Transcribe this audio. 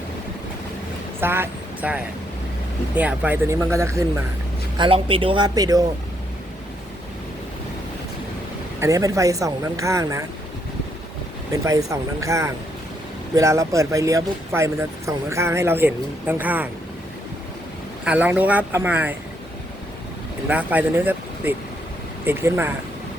ซ้ายใช่ เนี่ยไฟตัวนี้มันก็จะขึ้นมาอ่ะลองปิดดูครับปิดดู อันนี้เป็นไฟส่องด้านข้างนะ เป็นไฟส่องด้านข้าง เวลาเราเปิดไฟเลี้ยวปุ๊บไฟมันจะส่องด้านข้างให้เราเห็นด้านข้าง อ่ะลองดูครับเอามา เห็นปะไฟตัวนี้จะติดขึ้นมา